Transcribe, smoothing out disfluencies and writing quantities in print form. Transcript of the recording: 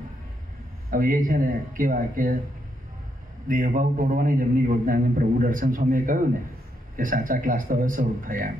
હવે એ છે ને કેવા કે દેહભાવ તોડવાની જ એમની યોજના. એમ પ્રભુ દર્શન સ્વામીએ કહ્યું ને કે સાચા ક્લાસ તો હવે શરૂ થયા.